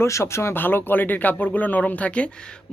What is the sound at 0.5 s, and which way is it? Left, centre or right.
A man's voice, left.